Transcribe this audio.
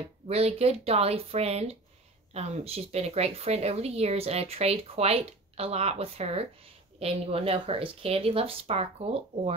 Really good dolly friend. She's been a great friend over the years, and I trade quite a lot with her. And you will know her as Candee Loves Sparkle or